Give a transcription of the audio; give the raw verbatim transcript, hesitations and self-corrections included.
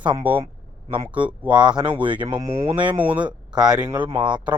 സംഭവം നമുക്ക് വാഹനം ഉപയോഗിക്കുമ്പോൾ മൂന്നേ മൂന്ന് കാര്യങ്ങൾ മാത്രം.